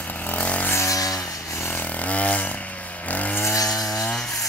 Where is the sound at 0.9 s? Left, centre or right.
Left.